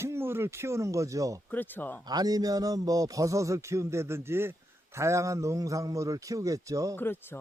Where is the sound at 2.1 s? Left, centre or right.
Right.